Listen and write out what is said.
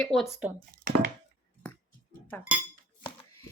Оцту. Так.